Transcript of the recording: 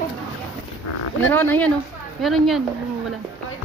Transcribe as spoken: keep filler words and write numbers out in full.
Meron, ayan oh. Meron yan. Wala.